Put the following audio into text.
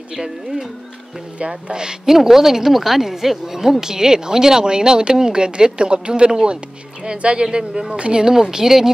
Bigira bibi ibintu byataye. Nyine ubwo wowe uzagenda umuganirize, ubimubwire, naho njye ntabwo nagenda mpite mumubwira direct ngo abyumve n'ubundi. Nzagende mbimubwire. Tugende umubwire.